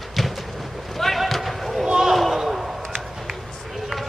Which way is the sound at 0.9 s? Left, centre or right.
Centre.